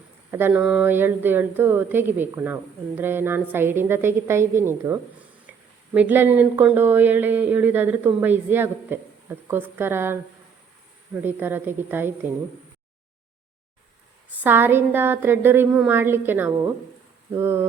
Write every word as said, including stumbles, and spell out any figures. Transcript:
ಅದನ್ನು ಎಳೆದು ಎಳೆದು ತೆಗಿಬೇಕು ನಾವು. ಅಂದರೆ ನಾನು ಸೈಡಿಂದ ತೆಗಿತಾ ಇದ್ದೀನಿ. ಇದು ಮಿಡ್ಲಲ್ಲಿ ನಿಂತ್ಕೊಂಡು ಎಳೆ ಎಳೆಯೋದಾದರೆ ತುಂಬ ಈಸಿ ಆಗುತ್ತೆ. ಅದಕ್ಕೋಸ್ಕರ ನೋಡಿ, ಈ ಥರ ತೆಗಿತಾ ಇದ್ದೀನಿ. ಸಾರಿಂದ ಥ್ರೆಡ್ ರಿಮೂವ್ ಮಾಡಲಿಕ್ಕೆ ನಾವು.